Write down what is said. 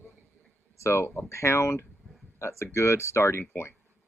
So a pound, that's a good starting point.